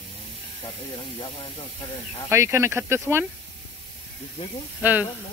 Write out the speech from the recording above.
Are you gonna cut this one? This big one?